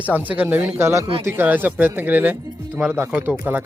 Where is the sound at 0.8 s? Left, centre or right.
Right.